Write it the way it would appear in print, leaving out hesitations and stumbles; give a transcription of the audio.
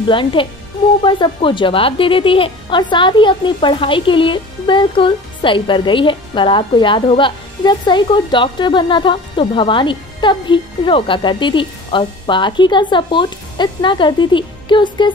Blunt है, मुंह पर सबको जवाब दे देती है और साथ ही अपनी पढ़ाई के लिए बिल्कुल सही पर गई है। पर आपको याद होगा जब सई को डॉक्टर बनना था तो भवानी तब भी रोका करती थी और पाखी का सपोर्ट इतना करती थी कि उसके।